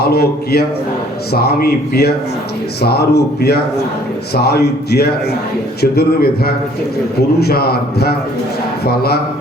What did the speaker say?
సాలోక్య సామీప్య సారూప్య సాయుజ్య చతుర్విధ పురుషార్థ ఫల.